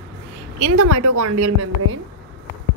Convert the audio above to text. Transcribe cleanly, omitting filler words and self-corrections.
In the mitochondrial membrane,